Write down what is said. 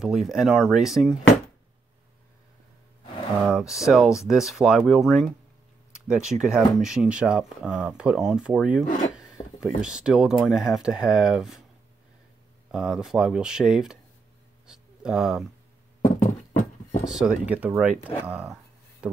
Believe NR Racing sells this flywheel ring that you could have a machine shop put on for you, but you're still going to have to have the flywheel shaved so that you get the right